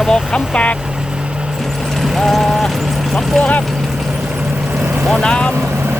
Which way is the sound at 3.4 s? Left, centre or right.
Left.